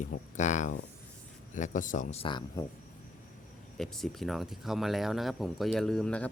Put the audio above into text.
469 และก็ 236 FC พี่น้องที่เข้ามาแล้วนะครับผมก็อย่าลืมนะครับ